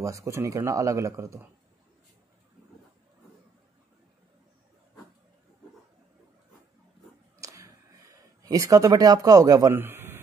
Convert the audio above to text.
बस कुछ नहीं करना, अलग अलग कर दो। इसका तो बेटे आपका हो गया 1।